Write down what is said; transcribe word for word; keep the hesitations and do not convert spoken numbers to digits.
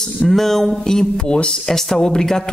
Não impôs esta obrigatoriedade.